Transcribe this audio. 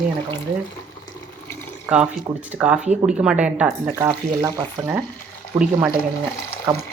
எனக்கு வந்து காஃபி குடிச்சிட்டு, காஃபியே குடிக்க மாட்டேன்ட்டா. இந்த காஃபியெல்லாம் பசங்க குடிக்க மாட்டேங்குதுங்க.